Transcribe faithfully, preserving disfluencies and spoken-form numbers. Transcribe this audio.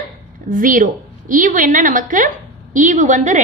Zero. ஈவு என்ன நமக்கு? ஈவு வந்து.